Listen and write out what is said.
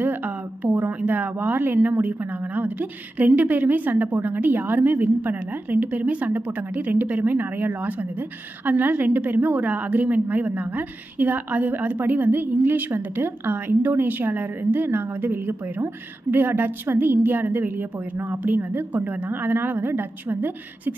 போகிறோம். இந்த வாரில் என்ன முடிவு பண்ணாங்கன்னா வந்துட்டு ரெண்டு பேருமே சண்டை போட்டாங்காட்டி யாருமே வின் பண்ணலை. ரெண்டு பேருமே சண்டை போட்டங்காட்டி ரெண்டு பேருமே நிறைய லாஸ் வந்தது. அதனால ரெண்டு பேருமே ஒரு அக்ரிமெண்ட் மாதிரி வந்தாங்க. அதுபடி வந்து இங்கிலீஷ் வந்துட்டு இந்தோனேஷியாவிலேருந்து நாங்கள் வந்து வெளியே போயிடுறோம், டச் வந்து இந்தியாவிலேருந்து வெளியே போயிடணும் அப்படின்னு வந்து கொண்டு வந்தாங்க. அதனால் வந்து டச் வந்து